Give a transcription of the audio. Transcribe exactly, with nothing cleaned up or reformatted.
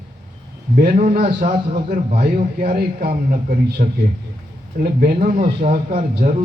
બહેનોના સાથ વગર ભાઈઓ ક્યારેય કામ ન કરી શકે, એટલે બહેનોનો સહકાર જરૂર.